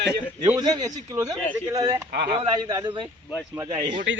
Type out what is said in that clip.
એવું છે ને, 80 કિલો છે. 80 કિલો છે? હા. કેવું લાગ્યું દાદુભાઈ? બસ મજા આવી. ખોટી.